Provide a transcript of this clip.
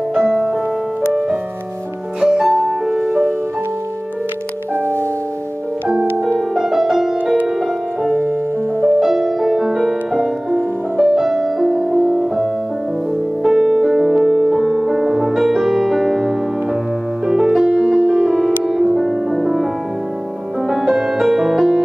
(no speech)